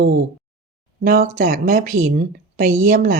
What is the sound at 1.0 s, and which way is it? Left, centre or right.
Speech, right.